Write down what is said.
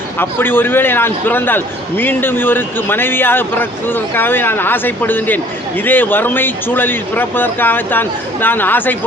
அப்படி ஒருவேளை நான் பிறந்தால் மீண்டும் இவருக்கு மனைவியாக பிறப்பதற்காகவே நான் ஆசைப்படுகின்றேன். இதே வறுமை சூழலில் பிறப்பதற்காகத்தான் நான்.